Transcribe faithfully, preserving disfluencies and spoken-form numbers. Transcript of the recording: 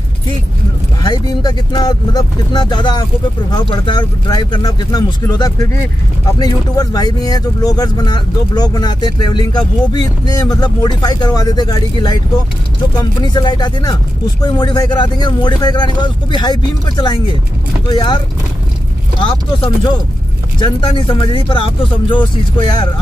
कि high beam का कितना मतलब कितना ज़्यादा आंखों पे प्रभाव पड़ता है और ड्राइव करना कितना मुश्किल होता है। फिर भी अपने यूट्यूबर्स भाई भी हैं जो ब्लॉगर्स बना जो ब्लॉग बनाते हैं ट्रैवलिंग का, वो भी इतने मतलब मॉडिफाई करवा देते हैं गाड़ी की लाइट को। जो कंपनी से लाइट आती है ना उसको ही मॉडिफाई करा देंगे और मॉडिफाई कराने के बाद उसको भी हाई बीम पर चलाएंगे। तो यार आप तो समझो, जनता नहीं समझ रही पर आप तो समझो उस चीज़ को यार।